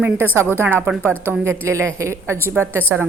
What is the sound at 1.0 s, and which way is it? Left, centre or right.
Speech, centre.